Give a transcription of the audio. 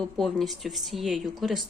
Повністю всією користуюся.